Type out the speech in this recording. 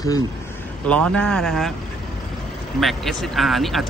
ครึ่ง ล้อหน้านะฮะ Max SR นี่อาจจะ